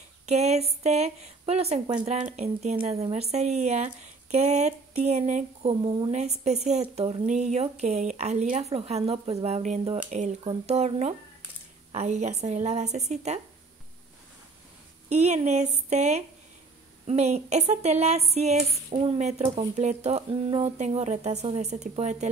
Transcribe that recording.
Que este pues los encuentran en tiendas de mercería, que tienen como una especie de tornillo que al ir aflojando pues va abriendo el contorno. Ahí ya sale la basecita. Y en este, esa tela sí es un metro completo, no tengo retazos de este tipo de tela.